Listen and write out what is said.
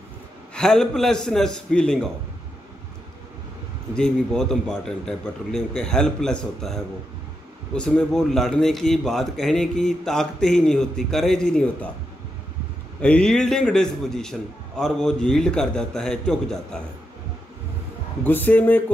Helplessness feeling of, ये भी बहुत इंपॉर्टेंट है पेट्रोलियम के, हेल्पलेस होता है वो, उसमें वो लड़ने की, बात कहने की ताकत ही नहीं होती, करेज ही नहीं होता। यील्डिंग डिस्पोजिशन, और वो यील्ड कर जाता है, झुक जाता है। गुस्से में।